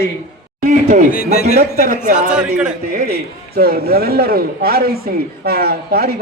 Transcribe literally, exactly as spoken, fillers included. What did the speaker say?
ಕೀರ್ತಿ ಮುಗಿಲೆತ್ತರಕ್ಕೆ ಹಾರಲಿ ಅಂತ ಹೇಳಿ, ಸೊ ನಾವೆಲ್ಲರೂ ಹಾರೈಸಿ ಆ ಪಾರಿ.